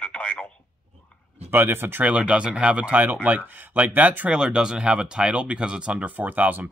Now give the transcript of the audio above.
The title. But if a trailer doesn't have a title, like that trailer doesn't have a title because it's under 4,000